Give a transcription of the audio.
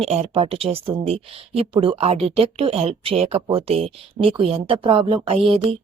ఏర్పాటు చేస్తుంది. ఇప్పుడు ఆ డిటెక్టివ్ హెల్ప్ చేయకపోతే నీకు ఎంత ప్రాబ్లం అయ్యేది?